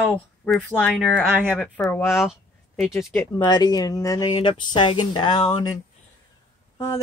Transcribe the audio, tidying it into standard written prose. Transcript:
Roofliner, I haven't for a while. They just get muddy and then they end up sagging down, and